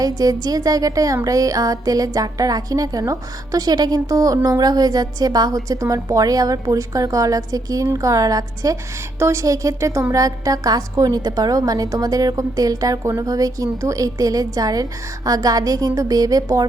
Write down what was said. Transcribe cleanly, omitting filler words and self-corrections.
যে যে জায়গাটায় আমরা এই তেলের জারটা রাখি না কেন, তো সেটা কিন্তু নোংরা হয়ে যাচ্ছে বা হচ্ছে তোমার পরে আবার পরিষ্কার করা লাগছে, ক্লিন করা লাগছে। তো সেই ক্ষেত্রে তোমরা একটা কাজ করে নিতে পারো, মানে তোমাদের এরকম তেলটার কোনোভাবেই কিন্তু এই তেলের জারের গা দিয়ে কিন্তু বেয়ে বেয়ে।